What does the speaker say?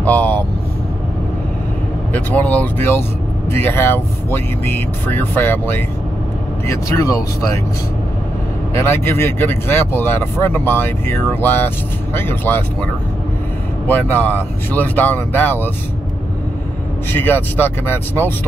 It's one of those deals, do you have what you need for your family to get through those things? And I give you a good example of that. A friend of mine here I think it was last winter, when she lives down in Dallas, she got stuck in that snowstorm.